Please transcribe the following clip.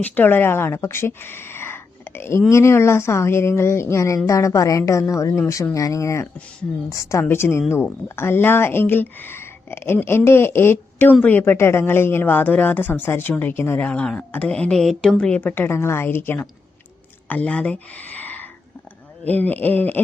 ഇഷ്ടമുള്ള ഒരാളാണ്. പക്ഷേ ഇങ്ങനെയുള്ള സാഹചര്യങ്ങളിൽ ഞാൻ എന്താണ് പറയേണ്ടതെന്ന് ഒരു നിമിഷം ഞാനിങ്ങനെ സ്തംഭിച്ച് നിന്നു പോകും. അല്ല എങ്കിൽ എന്റെ ഏറ്റവും പ്രിയപ്പെട്ട ഇടങ്ങളിൽ ഞാൻ വാതോരാതെ സംസാരിച്ചുകൊണ്ടിരിക്കുന്ന ഒരാളാണ്. അത് എന്റെ ഏറ്റവും പ്രിയപ്പെട്ട ഇടങ്ങളായിരിക്കണം. അല്ലാതെ.